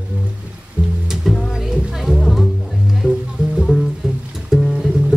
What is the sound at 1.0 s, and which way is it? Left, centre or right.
Music, centre.